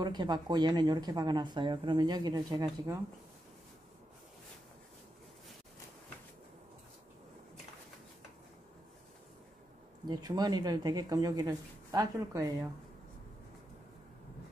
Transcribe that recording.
이렇게 박고 얘는 이렇게 박아놨어요. 그러면 여기를 제가 지금 이제 주머니를 되게끔 여기를 따줄 거예요.